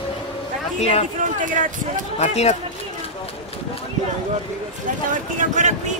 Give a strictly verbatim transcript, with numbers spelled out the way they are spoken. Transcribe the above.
Martina di fronte, grazie. Martina. Aspetta, Martina ancora qui.